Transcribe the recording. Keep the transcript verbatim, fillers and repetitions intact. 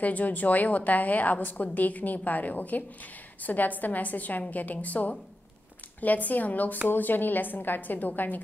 फिर जो जॉय होता है आप उसको देख नहीं पा रहे हो। Okay, so that's the message I am getting. So let's see, हम लोग soul journey lesson card से दो कार्ड।